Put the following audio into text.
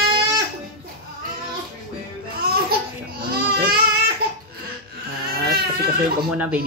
Okay. At asikasuhin ko muna, baby.